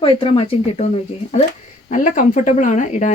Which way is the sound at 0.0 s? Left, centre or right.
Left.